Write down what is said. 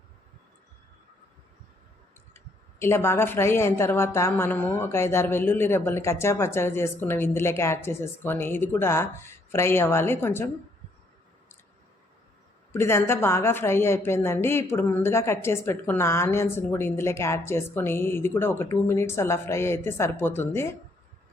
ఇలా బాగా ఫ్రై అయిన తర్వాత మనము ఒక 5-6 వెల్లుల్లి రెబ్బల్ని కచ్చా పచ్చాగా చేసుకున్నవి ఇందులోకి యాడ్ చేసేసుకొని ఇది కూడా ఫ్రై అవ్వాలి కొంచెం. ఇప్పుడు ఇదంతా బాగా ఫ్రై అయిపోయిందండి. ఇప్పుడు ముందుగా కట్ చేసి పెట్టుకున్న ఆనియన్స్ని కూడా ఇందులోకి యాడ్ చేసుకొని ఇది కూడా ఒక 2 మినిట్స్ అలా ఫ్రై అయితే సరిపోతుంది.